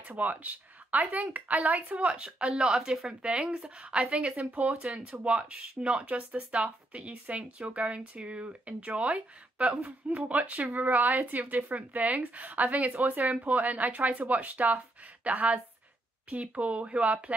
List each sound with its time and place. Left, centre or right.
0.2 s speech: right
4.8 s a woman's voice: centre